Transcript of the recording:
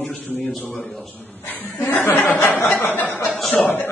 Just to me and somebody else. So.